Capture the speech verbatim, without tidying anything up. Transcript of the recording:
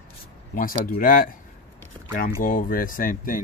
Once I do that, then I'm going over the same thing.